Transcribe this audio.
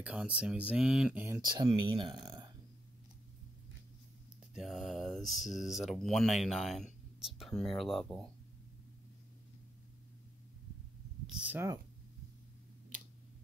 Icon Sami Zayn and Tamina. This is at a 199. It's a premier level. So.